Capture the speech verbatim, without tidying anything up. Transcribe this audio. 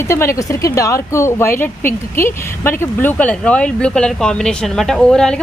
అయితే మనకి వచ్చరికి dark violet pink కి మనకి blue colour, royal blue colour combination అనమాట. ఓవరాల్ గా.